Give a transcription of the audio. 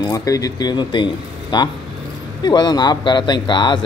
Não acredito que ele não tenha, tá? E guardanapo, o cara tá em casa.